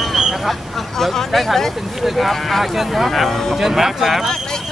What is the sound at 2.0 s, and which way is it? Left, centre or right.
Speech, centre.